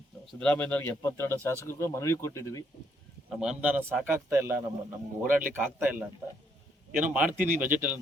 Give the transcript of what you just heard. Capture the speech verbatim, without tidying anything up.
ಸಿದ್ದರಾಮಯ್ಯನವ್ರಿಗೆ ಎಪ್ಪತ್ತೆರಡು ಶಾಸಕರು ಕೂಡ ಮನವಿ ಕೊಟ್ಟಿದ್ವಿ, ನಮ್ಮ ಅನುದಾನ ಸಾಕಾಗ್ತಾ ಇಲ್ಲ, ನಮ್ಮ ನಮ್ಗೆ ಓಡಾಡ್ಲಿಕ್ಕೆ ಆಗ್ತಾ ಇಲ್ಲ ಅಂತ. ಏನೋ ಮಾಡ್ತೀನಿ ಬಜೆಟ್.